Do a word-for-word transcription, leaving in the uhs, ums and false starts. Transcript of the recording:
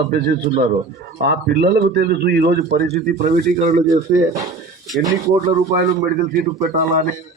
అభ్యసిస్తున్నారు. ఆ పిల్లలకు తెలుసు ఈరోజు పరిస్థితి. ప్రైవేటీకరణ చేస్తే ఎన్ని కోట్ల రూపాయలు మెడికల్ సీటు పెట్టాలా అని.